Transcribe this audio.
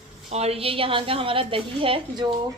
और ये यहाँ का हमारा दही है जो।